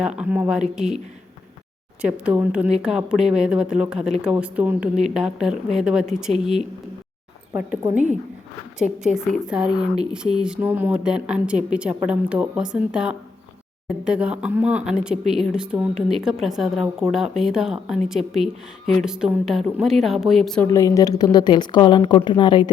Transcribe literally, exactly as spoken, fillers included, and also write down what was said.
అమ్మవారికి చెప్తూ ఉంటుంది. ఇక అప్పుడే వేదవతిలో కదలిక వస్తూ ఉంటుంది. డాక్టర్ వేదవతి చెయ్యి పట్టుకొని చెక్ చేసి సారీ అండి, she is no more than అని చెప్పి చెప్పడంతో వసంత పెద్దగా అమ్మ అని చెప్పి ఏడుస్తూ ఉంటుంది. ఇక ప్రసాదరావు కూడా వేద అని చెప్పి ఏడుస్తూ ఉంటారు. మరి రాబోయే ఎపిసోడ్లో ఏం జరుగుతుందో తెలుసుకోవాలనుకుంటున్నారైతే.